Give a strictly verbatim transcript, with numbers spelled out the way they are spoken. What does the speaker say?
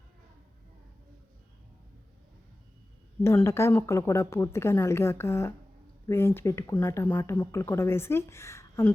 దొండకాయ ముక్కలు కూడా పూర్తిగా నలిగాక వేయించి పెట్టుకున్న టమాటా ముక్కలు కూడా వేసి.